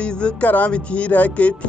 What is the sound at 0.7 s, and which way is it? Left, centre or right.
Speech, left.